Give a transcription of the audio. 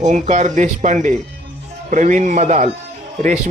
Omkar Deshpande, Pravin Madal, Reshma.